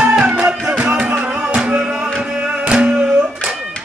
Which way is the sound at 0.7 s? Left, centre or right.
Right.